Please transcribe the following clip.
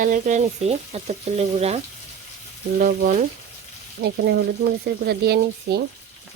চালের গুঁড়া নিছি, আতপ চালের গুঁড়া, লবণ, এখানে হলুদ মরিচের গুঁড়া দিয়ে নিছি।